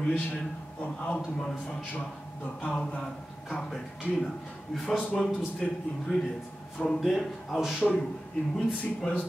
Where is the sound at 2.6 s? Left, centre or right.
Left.